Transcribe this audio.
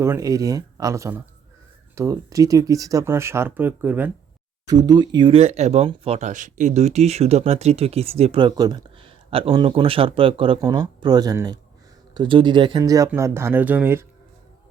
করবেন এই নিয়ে আলোচনা। তো তৃতীয় কিস্তিতে আপনারা সার প্রয়োগ করবেন শুধু ইউরিয়া এবং পটাশ, এই দুইটি শুধু আপনার তৃতীয় কিস্তিতে প্রয়োগ করবেন, আর অন্য কোনো সার প্রয়োগ করার কোনো প্রয়োজন নেই। তো যদি দেখেন যে আপনার ধানের জমির